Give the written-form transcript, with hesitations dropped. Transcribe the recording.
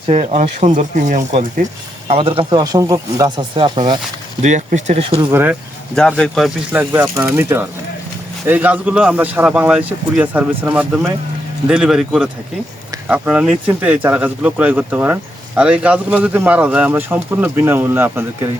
অনেক সুন্দর premium quality. আমাদের কাছে অসংখ্য গাছ আছে, আপনারা 2-1 পিস থেকে শুরু করে যার যে কয় পিস লাগবে আপনারা নিতে পারবেন। এই গাছগুলো আমরা সারা বাংলাদেশে কুরিয়ার সার্ভিসের মাধ্যমে ডেলিভারি করে থাকি। আপনারা নিশ্চিন্তে এই চারা গাছগুলো ক্রয় করতে পারেন। আর এই গাছগুলো যদি মারা যায়, আমরা সম্পূর্ণ বিনামূল্যে আপনাদেরকে।